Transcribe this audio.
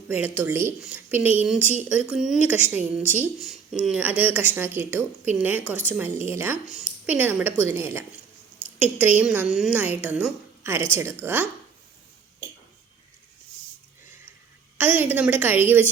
വെളുത്തുള്ളി, പിന്നെ ഇഞ്ചി, ഒരു കുഞ്ഞു കഷ്ണം ഇഞ്ചി അത് കഷ്ണാക്കിയിട്ടു. പിന്നെ കുറച്ച് മല്ലിയില, പിന്നെ നമ്മുടെ പുതിനയില. ഇത്രയും നന്നായിട്ടൊന്ന് അരച്ചെടുക്കുക. അത് കഴിഞ്ഞിട്ട് നമ്മുടെ കഴുകി വെച്ച്.